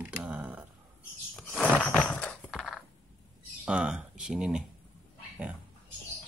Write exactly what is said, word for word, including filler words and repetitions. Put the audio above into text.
Bentar. Ah, di sini nih ya.